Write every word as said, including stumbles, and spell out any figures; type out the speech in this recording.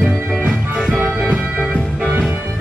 (no speech)